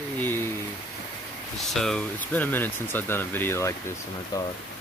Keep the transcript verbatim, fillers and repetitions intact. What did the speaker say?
Hey. So, it's been a minute since I've done a video like this, and I thought